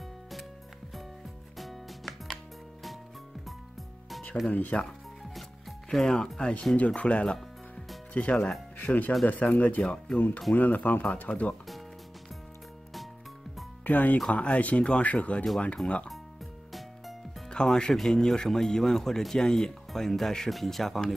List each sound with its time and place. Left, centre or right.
1.6 s music: centre
4.5 s speech: left
5.9 s speech: centre
6.8 s speech: left
13.8 s speech: left
17.5 s speech: centre